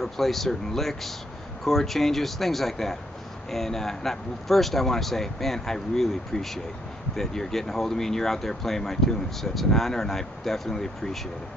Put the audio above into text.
To play certain licks, chord changes, things like that. And first I want to say, man, I really appreciate that you're getting a hold of me and you're out there playing my tunes. That's an honor, and I definitely appreciate it.